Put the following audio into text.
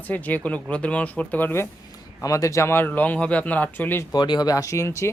যে কোনো গ্রোথের মানুষ পরতে পারবে। আমাদের জামার লং হবে আপনার 48, বডি হবে 80 ইঞ্চি।